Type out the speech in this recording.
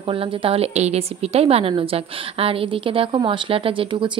করলাম যে তাহলে এই রেসিপিটাই বানানো যাক। আর এদিকে দেখো মশলাটা যেটুকু